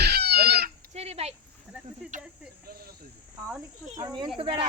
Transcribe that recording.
ಸರಿ, ಬಾಯ್. ಬೇಡ.